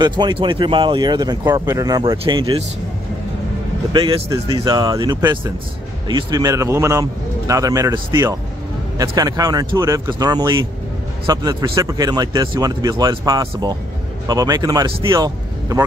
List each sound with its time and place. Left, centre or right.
0.0 s speech: centre
3.9 s speech: centre